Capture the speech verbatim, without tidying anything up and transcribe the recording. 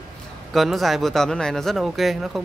Cần nó dài vừa tầm thế này là rất là ok, nó không.